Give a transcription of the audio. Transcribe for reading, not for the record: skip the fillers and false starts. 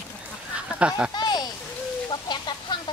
ទេបើប្រាប់តែថង។